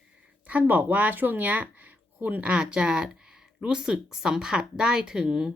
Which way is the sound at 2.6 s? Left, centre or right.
Centre.